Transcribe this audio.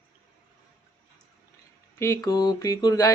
পিকু, পিকুর গায়ে।